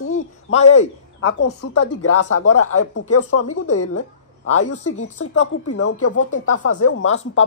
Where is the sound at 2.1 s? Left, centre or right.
Left.